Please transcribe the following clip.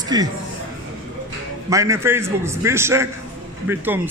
Meine Facebook Zbyszek, Bytom.